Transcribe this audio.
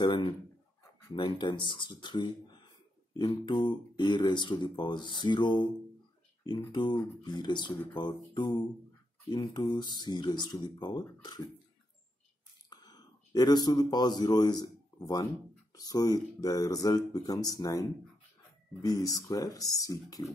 7, 9 times 63 into a raised to the power 0 into b raised to the power 2 into c raised to the power 3. A raised to the power 0 is 1, so the result becomes 9 b square c cube.